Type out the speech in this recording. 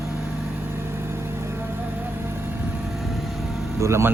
ดูแล้วมัน